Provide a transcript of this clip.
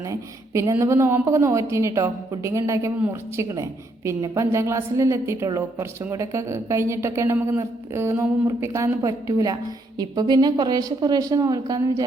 പിന്നെ ഇന്നിപ്പോൾ നോമ്പൊക്കെ നോറ്റീനി കേട്ടോ. പുഡിങ് ഉണ്ടാക്കിയപ്പോൾ മുറിച്ചിക്കണേ. പിന്നെ ഇപ്പം അഞ്ചാം ക്ലാസ്സിലല്ലേ എത്തിയിട്ടുള്ളൂ. കുറച്ചും കൂടെയൊക്കെ കഴിഞ്ഞിട്ടൊക്കെ നമുക്ക് നോമ്പ് മുറിപ്പിക്കാനൊന്നും പറ്റൂല. ഇപ്പം പിന്നെ കുറേശ്ശെ കുറേശ്ശെ നോൽക്കാമെന്ന്.